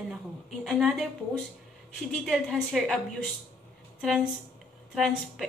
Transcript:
Ako. In another post, she detailed has her abuse.